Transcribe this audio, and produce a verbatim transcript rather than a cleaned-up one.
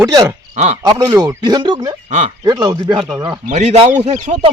મોટિયાર. હા. આપણે ઓલું ટ્યુશન રહ્યું ને? હા. એટલા સુધી બેહાડતા હતા. મરી દાવું છે કે શું?